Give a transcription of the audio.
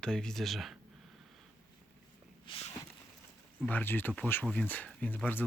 Tutaj widzę, że bardziej to poszło, więc bardzo.